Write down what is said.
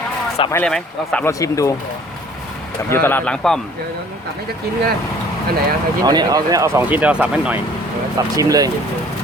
สับให้เลยไหมลองสับเราชิมดูครับอยู่ตลาดหลังป้อม เดี๋ยวเราตับให้จะกินไงอันไหนอ่ะ เอาเนี่ยเอาสองชิ้นเดี๋ยวเราสับให้หน่อย สับชิมเลย